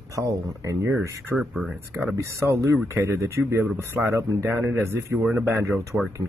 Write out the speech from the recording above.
Pole and you're a stripper, it's got to be so lubricated that you'll be able to slide up and down it as if you were in a banjo twerking.